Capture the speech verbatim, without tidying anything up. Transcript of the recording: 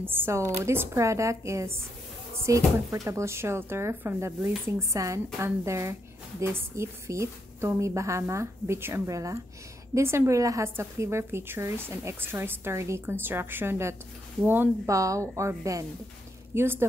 So this product is seek comfortable shelter from the blazing sun under this eight feet Tommy Bahama beach umbrella. This umbrella has the clever features and extra sturdy construction that won't bow or bend. Use the